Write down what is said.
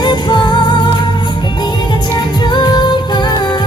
싶어. 난 네가 참 좋아.